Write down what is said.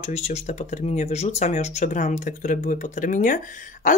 Oczywiście już te po terminie wyrzucam, ja już przebrałam te, które były po terminie, ale